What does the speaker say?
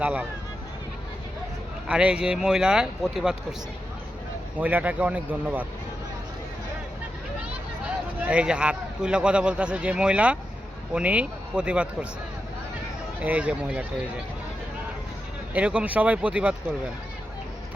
দালাল। আর এই যে মহিলা প্রতিবাদ করছে, মহিলাটাকে অনেক ধন্যবাদ। এই যে হাত তুলে কথা বলতেছে যে মহিলা, উনি প্রতিবাদ করছে। এই যে মহিলাটা, এই যে এরকম সবাই প্রতিবাদ করবেন।